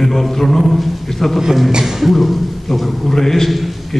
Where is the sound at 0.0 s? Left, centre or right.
Centre.